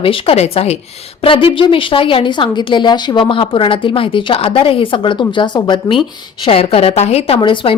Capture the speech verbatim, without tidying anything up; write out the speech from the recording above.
प्रवेश करायचा आहे. प्रदीपजी मिश्रा यांनी सांगितलेल्या शिवमहापुराणातील माहितीच्या आधारे हे सगळं तुमच्यासोबत मी शेअर करत आहे. त्यामुळे स्वयं.